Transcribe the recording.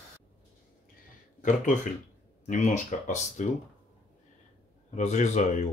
Картофель немножко остыл. Разрезаю его.